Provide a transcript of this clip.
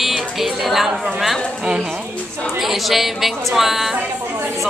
Et les langues romaines. Et j'ai 23 ans.